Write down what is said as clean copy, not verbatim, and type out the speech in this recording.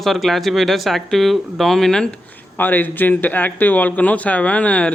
Are classified as active, dormant or extinct. Active volcanoes have an